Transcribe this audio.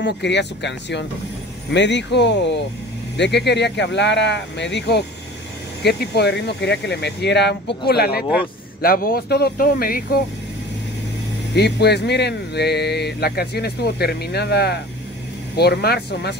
Cómo quería su canción. Me dijo de qué quería que hablara, me dijo qué tipo de ritmo quería que le metiera, un poco la letra, voz. La voz, todo, todo me dijo. Y pues miren, la canción estuvo terminada por marzo más.